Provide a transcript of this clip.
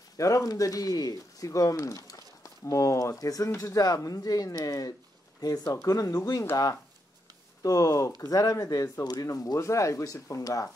여러분들이 지금 뭐 대선 주자 문재인에 대해서 그는 누구인가, 또 그 사람에 대해서 우리는 무엇을 알고 싶은가.